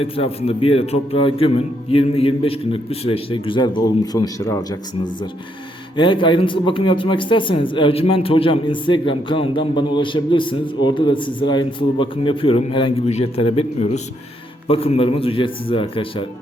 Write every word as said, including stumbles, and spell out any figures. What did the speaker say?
Etrafında bir yere toprağa gömün. yirmi yirmi beş günlük bir süreçte güzel ve olumlu sonuçları alacaksınızdır. Eğer ki ayrıntılı bakım yaptırmak isterseniz Ercüment Hocam Instagram kanalından bana ulaşabilirsiniz. Orada da sizlere ayrıntılı bakım yapıyorum. Herhangi bir ücret talep etmiyoruz. Bakımlarımız ücretsizdir arkadaşlar.